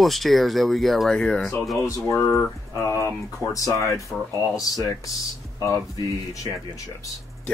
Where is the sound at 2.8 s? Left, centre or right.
Left.